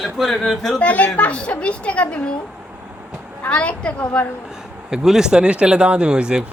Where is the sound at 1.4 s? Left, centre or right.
Left.